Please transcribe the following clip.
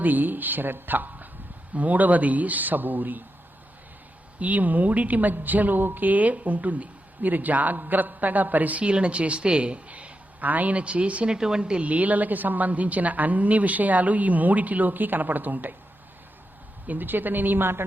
శ్రద్ధ, మూడవది సబూరి. ఈ మూడిటి మధ్యలోకే ఉంటుంది. మీరు జాగ్రత్తగా పరిశీలన చేస్తే ఆయన చేసినటువంటి లీలలకి సంబంధించిన అన్ని విషయాలు ఈ మూడిటిలోకి కనపడుతుంటాయి. ఎందుచేత నేను ఈ మాట